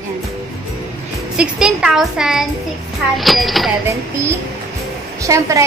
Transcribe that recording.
Ayan. 16,670. Siyempre,